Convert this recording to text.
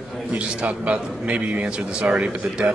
You just talked about, maybe you answered this already, but the depth.